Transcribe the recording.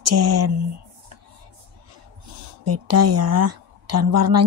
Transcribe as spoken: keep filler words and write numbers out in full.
Beda ya. Dan warnanya.